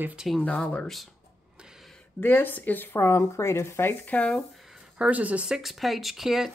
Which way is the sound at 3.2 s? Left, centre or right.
Left.